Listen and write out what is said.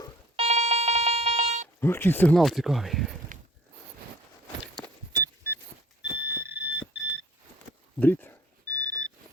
Який сигнал цікавий. Дріт.